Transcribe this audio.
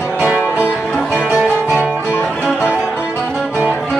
(no speech)